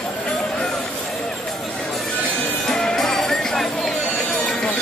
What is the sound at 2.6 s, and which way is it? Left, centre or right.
Music, centre.